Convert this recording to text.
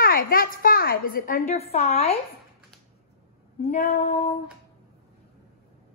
That's 5. Is it under 5? No.